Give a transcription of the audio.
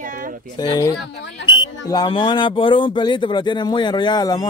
Sí. La mona por un pelito, pero tiene muy enrollada la mona.